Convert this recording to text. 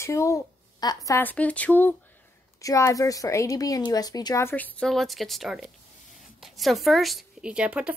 Fastboot tool drivers for ADB and USB drivers. So let's get started. So first, you gotta put the